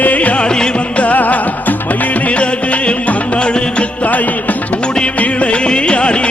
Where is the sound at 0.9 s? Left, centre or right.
Left.